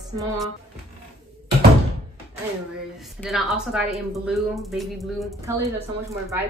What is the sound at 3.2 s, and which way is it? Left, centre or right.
A woman's voice, centre.